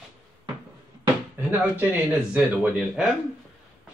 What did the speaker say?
هنا عاوتاني هنا ال Z هو ديال M.